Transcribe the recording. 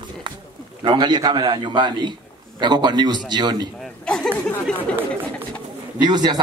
Na uangalie kamera ya nyumbani, itakuwa kwa news jioni. News ya.